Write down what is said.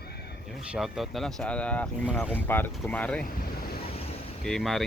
Yun, shoutout na lang sa aking mga kumpare at kumare. Kay Maring.